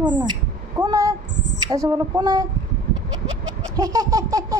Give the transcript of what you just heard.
बोलना, कौन आया? ऐसे बोलो, कौन आया?